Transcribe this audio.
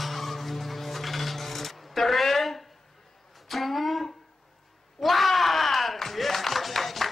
Three, two, one.